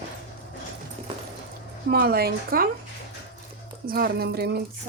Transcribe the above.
Маленька, з гарним ремінцем.